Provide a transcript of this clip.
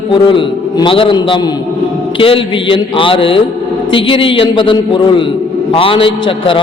பொருள் மகரந்தம். கேள்வி எண் 6. திகிரி என்பதன் பொருள் ஆணை சக்கரம்.